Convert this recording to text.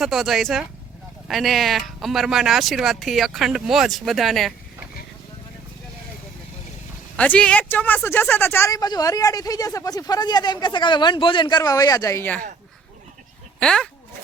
થતો જાય છે અને અમરમાના આશીર્વાદથી અખંડ મોજ બધાને. હજી એક ચોમાસું જશે તો ચારેય બાજુ હરિયાળી થઈ જશે, પછી ફરજિયાત એમ કહેશે કે હવે વન ભોજન કરવા વયા જાય અહીંયા. હે.